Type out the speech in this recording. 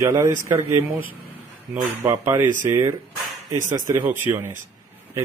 Ya la descarguemos, nos va a aparecer estas tres opciones.